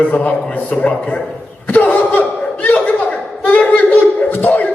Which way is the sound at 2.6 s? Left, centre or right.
Left.